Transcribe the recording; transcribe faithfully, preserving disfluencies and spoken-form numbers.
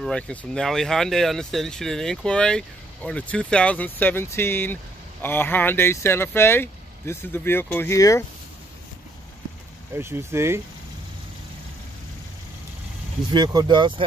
Rankins from Nalley Hyundai. I understand you did an inquiry on the two thousand seventeen uh, Hyundai Santa Fe. This is the vehicle here, as you see. This vehicle does have